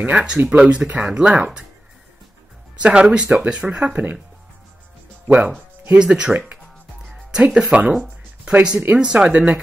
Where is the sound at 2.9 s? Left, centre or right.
Right.